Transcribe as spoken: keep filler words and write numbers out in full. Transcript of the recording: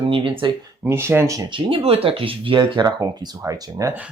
Mniej więcej miesięcznie, czyli nie były to jakieś wielkie rachunki, słuchajcie, nie?